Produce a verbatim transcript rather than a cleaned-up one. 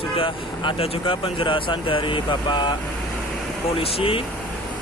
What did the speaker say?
Sudah ada juga penjelasan dari Bapak Polisi.